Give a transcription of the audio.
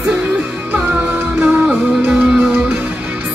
ものの。